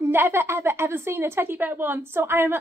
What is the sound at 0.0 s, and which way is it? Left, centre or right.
A woman's voice, right.